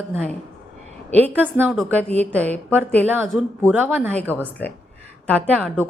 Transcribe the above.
न्हाय. एकच नाव डोक्यात येतंय, पर तेला अजून पुरावा न्हाय गवसलाय. तात्या.